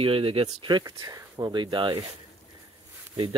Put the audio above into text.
Here they get tricked, well, they die. They